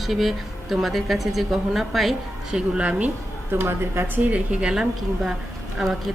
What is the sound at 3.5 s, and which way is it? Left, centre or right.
Speech, right.